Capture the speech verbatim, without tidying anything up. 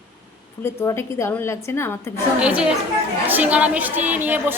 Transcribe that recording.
ফুলের তোড়াটা কি দারুণ লাগছে না? আমার তো ভীষণ। এই যে সিঙ্গারা মিষ্টি নিয়ে বসে।